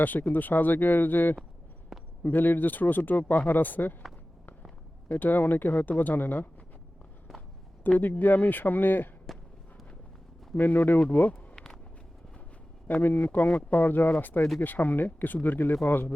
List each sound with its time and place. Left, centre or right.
0.0 s speech: left
1.9 s a sound: centre
2.2 s speech: left
5.2 s speech: left
7.9 s speech: left
9.3 s a sound: centre
10.5 s speech: left
11.1 s speech: left
11.5 s a sound: centre
13.0 s speech: left